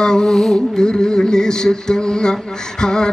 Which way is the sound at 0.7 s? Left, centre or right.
Left.